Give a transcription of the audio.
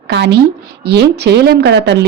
కానీ ఏం చేయలేం కదా తల్లి.